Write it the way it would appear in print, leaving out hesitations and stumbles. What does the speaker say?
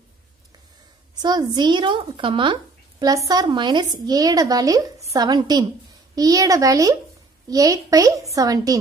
So 0 comma plus or minus ஏட value 17, இஏட value 8 by 17.